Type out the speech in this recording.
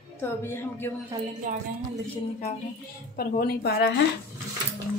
तो अभी हम गेहूँ निकालने के लिए आ गए हैं, देखिए निकाल रहे हैं पर हो नहीं पा रहा है।